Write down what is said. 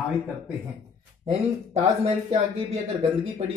प्रभावित करते हैं। यानी ताजमहल के आगे भी अगर गंदगी पड़ी।